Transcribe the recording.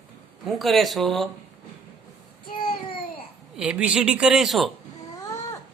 શું કરે છો? ABCD કરે છો?